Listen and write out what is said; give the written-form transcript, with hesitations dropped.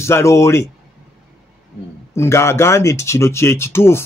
Loole ng'agambye nti kino kyekituufu.